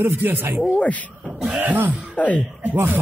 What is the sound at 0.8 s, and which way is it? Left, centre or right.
Speech, left.